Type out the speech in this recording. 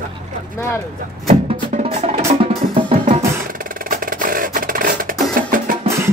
It matters.